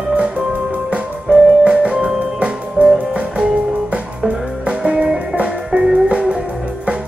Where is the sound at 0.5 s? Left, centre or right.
Right.